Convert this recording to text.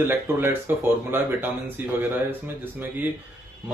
Electrolytes का formula है, vitamin C वगैरह है इसमें, जिसमें कि।